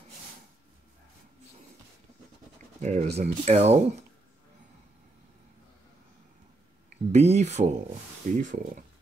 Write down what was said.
There's an L. B full. B full.